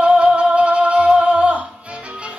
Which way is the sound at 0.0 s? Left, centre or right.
Right.